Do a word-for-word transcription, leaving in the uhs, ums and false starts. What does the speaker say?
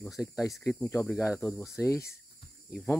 Você que está inscrito, muito obrigado a todos vocês. E vamos.